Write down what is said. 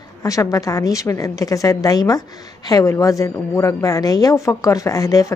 عشان ما تعانيش من انتكاسات دايمة. حاول وزن أمورك بعناية وفكر في أهدافك.